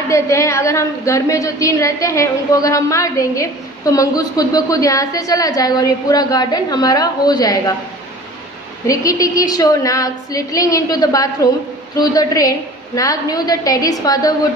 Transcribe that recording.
देते हैं। अगर हम घर में जो तीन रहते हैं उनको अगर हम मार देंगे तो मंगूस खुद ब खुद यहाँ से चला जाएगा और ये पूरा गार्डन हमारा हो जाएगा। Rikki Tikki saw Nag slithering into the bathroom through the drain. Nag knew that Teddy's father would